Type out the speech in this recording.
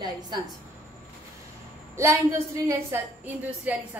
La distancia. La industrialización.